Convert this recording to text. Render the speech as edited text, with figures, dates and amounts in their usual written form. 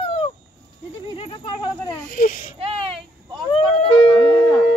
দিদি ভিডিওটা কর ভালো করে। এই অফ করো তো।